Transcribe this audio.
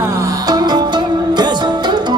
(no speech)